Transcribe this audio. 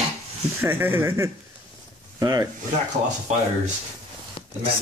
Alright. We're not colossal fighters.